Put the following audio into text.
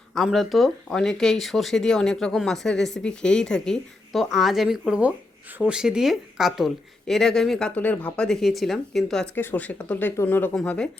আমরা তো অনেকেই সর্ষে দিয়ে অনেক রকম মাছের রেসিপি খেয়েই থাকি, তো আজ আমি করব সর্ষে দিয়ে কাতল। এর আগে আমি কাতলের ভাপা দেখিয়েছিলাম, কিন্তু আজকে সর্ষে কাতলটা একটু অন্যরকম হবে।